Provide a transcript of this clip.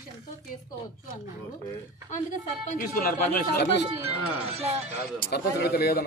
చేసుకోవచ్చు అన్నారు. అందుకే సర్పంచ్ తీసుకున్నారు పర్మిషన్. సర్పంచ్ ఇట్లా సర్పంచ్ అయితే లేదన్న.